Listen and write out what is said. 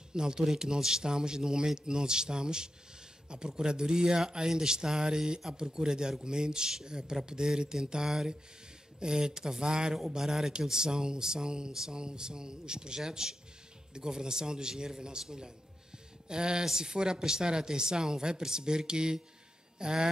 Na altura em que nós estamos, no momento que nós estamos, a Procuradoria ainda está à procura de argumentos para poder tentar travar ou barrar aquilo que são os projetos de governação do engenheiro Venâncio Mondlane. Se for a prestar atenção, vai perceber que